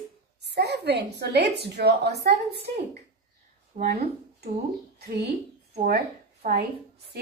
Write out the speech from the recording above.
7. So let's draw a 7 stick. 1, 2, 3, 4, 5, 6.